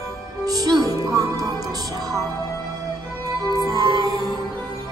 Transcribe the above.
树影晃动的时候，在。